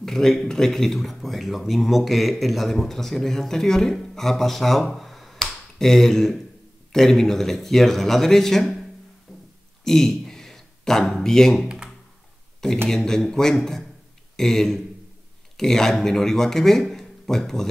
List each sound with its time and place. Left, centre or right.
0.0 s speech: centre
4.9 s finger snapping: centre
6.9 s speech: centre
9.3 s music: centre
9.8 s a sound: centre
11.5 s computer keyboard: centre
12.8 s speech: centre